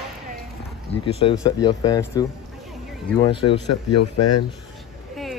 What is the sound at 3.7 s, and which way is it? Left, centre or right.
Speech, left.